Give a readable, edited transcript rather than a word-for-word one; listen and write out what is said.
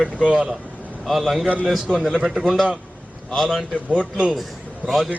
పెట్టుకోవాలా. ఆ లంగర్లు వేసుకొని నిలబెట్టకుండా అలాంటి బోట్లు ప్రాజెక్ట్.